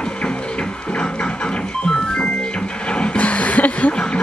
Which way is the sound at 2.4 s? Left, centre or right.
Left.